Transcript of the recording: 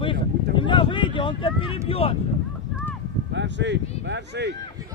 Выход. Земля, выйди, он тебя перебьет. Перший, перший.